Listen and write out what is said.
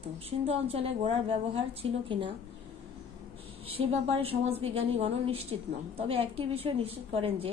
সিন্ধু অঞ্চলে ঘোড়ার ব্যবহার ছিল কিনা সে ব্যাপারে সমাজবিজ্ঞানীগণ নিশ্চিত নন। তবে একটি বিষয় নিশ্চিত করেন যে